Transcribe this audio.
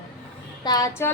তা চল।